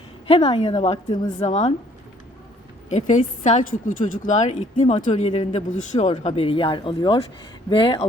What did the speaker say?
Hemen yana baktığımız zaman Efes Selçuklu Çocuklar İklim Atölyelerinde buluşuyor haberi yer alıyor ve